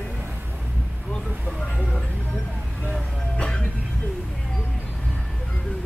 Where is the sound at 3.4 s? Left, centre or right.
Left.